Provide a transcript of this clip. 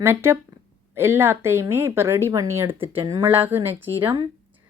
மற்ற எல்லாத்தையுமே இப்போ ரெடி பண்ணி எடுத்துட்டேன். மிளகு நச்சீரம்,